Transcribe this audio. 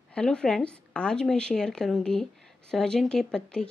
Hello friends, आज मैं share करूंगी सहजन के पत्ते।